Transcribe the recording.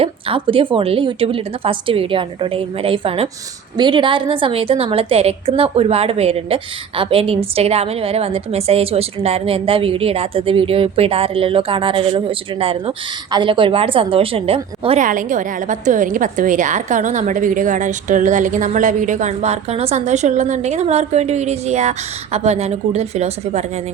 ആ പുതിയ ഫോണിൽ യൂട്യൂബിലിടുന്ന ഫസ്റ്റ് വീഡിയോ ആണ് കേട്ടോ, day in my ലൈഫാണ്. വീഡിയോ ഇടാതിരുന്ന സമയത്ത് നമ്മളെ തിരക്കുന്ന ഒരുപാട് പേരുണ്ട്. അപ്പോൾ എന്റെ ഇൻസ്റ്റഗ്രാമിൽ വരെ വന്നിട്ട് മെസ്സേജ് ചോദിച്ചിട്ടുണ്ടായിരുന്നു, എന്താ വീഡിയോ ഇടാത്തത്, വീഡിയോ ഇപ്പോൾ ഇടാറില്ലല്ലോ, കാണാറില്ലല്ലോ ചോദിച്ചിട്ടുണ്ടായിരുന്നു. അതിലൊക്കെ ഒരുപാട് സന്തോഷമുണ്ട്. ഒരാളെങ്കിൽ ഒരാൾ, 10 പേരെങ്കിൽ 10 പേര്, ആർക്കാണോ നമ്മുടെ വീഡിയോ കാണാൻ ഇഷ്ടമുള്ളത്, അല്ലെങ്കിൽ നമ്മളെ വീഡിയോ കാണുമ്പോൾ ആർക്കാണോ സന്തോഷമുള്ളതെന്നുണ്ടെങ്കിൽ നമ്മൾ അവർക്ക് വേണ്ടി വീഡിയോ ചെയ്യുക. അപ്പോൾ എന്താണ് കൂടുതൽ ഫിലോസഫി പറഞ്ഞാൽ.